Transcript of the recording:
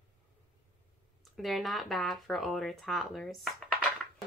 They're not bad for older toddlers.